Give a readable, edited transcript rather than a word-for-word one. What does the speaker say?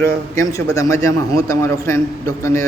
કેમ છો બધા મજામાં? હું તમારો ફ્રેન્ડ ડૉક્ટર.